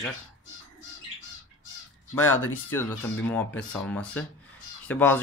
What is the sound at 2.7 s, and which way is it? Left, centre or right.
Speech, centre.